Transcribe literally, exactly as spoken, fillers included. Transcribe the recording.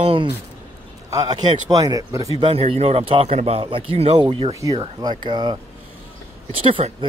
Own, I, I can't explain it, but if you've been here, you know what I'm talking about. Like, you know you're here. Like, uh, it's different.